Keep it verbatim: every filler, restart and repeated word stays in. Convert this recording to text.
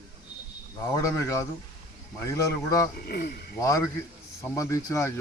రావడమే కాదు, మహిళలు కూడా వారికి సంబంధించిన.